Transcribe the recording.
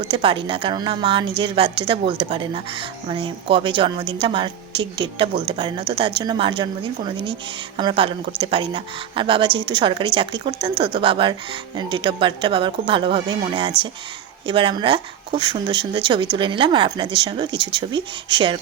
করতে পারি না, কেননা মা নিজের বার্থডেটা বলতে পারে না, মানে কবে জন্মদিনটা মার ঠিক ডেটটা বলতে পারে না। তো তার জন্য মার জন্মদিন কোনো দিনই আমরা পালন করতে পারি না। আর বাবা যেহেতু সরকারি চাকরি করতেন, তো বাবার ডেট অফ বার্থটা বাবার খুব ভালোভাবেই মনে আছে। এবার আমরা খুব সুন্দর সুন্দর ছবি তুলে নিলাম, আর আপনাদের সঙ্গেও কিছু ছবি শেয়ার।